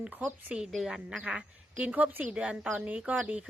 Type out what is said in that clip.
ครบ 4 เดือนนะคะ กินครบ 4 เดือนตอนนี้ก็ดี